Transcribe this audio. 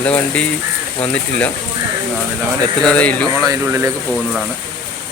വണ്ടി വന്നിട്ടില്ല, എത്തുന്നതേ ഇല്ലൂ. നമ്മൾ അതിന്റെ ഉള്ളിലേക്ക് പോകുന്നതാണ്.